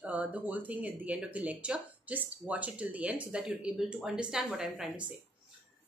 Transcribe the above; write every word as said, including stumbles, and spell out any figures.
uh, the whole thing at the end of the lecture. Just watch it till the end so that you're able to understand what I'm trying to say.